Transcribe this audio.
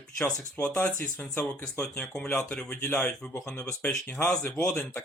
Під час експлуатації свинцево-кислотні акумулятори виділяють вибухонебезпечні гази, водень та